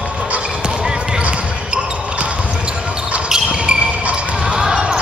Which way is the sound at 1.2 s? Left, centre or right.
Right.